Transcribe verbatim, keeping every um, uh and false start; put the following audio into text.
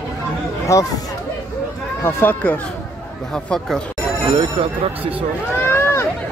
Haf. Hafakker. De Hafakker. Leuke attracties hoor.